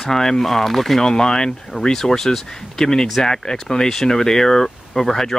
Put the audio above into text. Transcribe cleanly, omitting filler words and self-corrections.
Time looking online or resources to give me an exact explanation over the air over hydraulic.